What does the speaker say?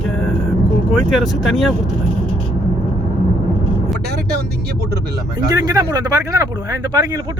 Kuwaiti அரசு தனியாக கொடுத்துருக்காங்க. இப்போ டேரெக்டாக வந்து இங்கேயே போட்டுருப்பில்லாம? இங்கே தான் போடுவேன். இந்த பார்க்கிங் தான் நான் போடுவேன். இந்த பார்க்கிங்கில் போட்டு.